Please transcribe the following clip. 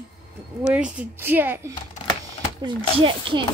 Where's the jet? The jet can't.